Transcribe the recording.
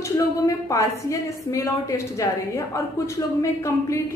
कुछ लोगों में पार्शियल स्मेल और टेस्ट जा रही है और कुछ लोगों में कंप्लीटली।